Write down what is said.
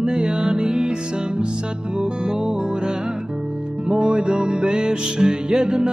Ne, ja nisam sa tvog mora, moj dom beše jedna.